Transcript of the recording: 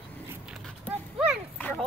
One.